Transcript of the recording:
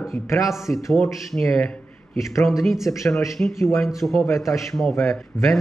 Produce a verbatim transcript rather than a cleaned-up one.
Prasy, tłocznie, jakieś prądnice, przenośniki łańcuchowe, taśmowe,